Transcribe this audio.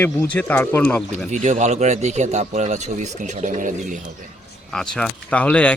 বুঝে তারপর নক দিবেন। ভিডিও ভালো করে দেখে তারপরে আবার ছবি স্ক্রিনশটে মেরে দিলেই হবে। আচ্ছা, তাহলে।